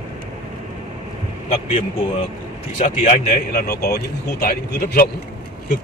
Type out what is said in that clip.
Đặc điểm của thị xã Kỳ Anh đấy là nó có những khu tái định cư rất rộng, cực.